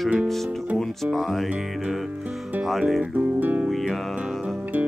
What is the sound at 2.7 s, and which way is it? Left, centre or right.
Speech, centre.